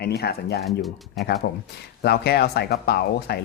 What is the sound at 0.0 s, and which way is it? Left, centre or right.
Speech, left.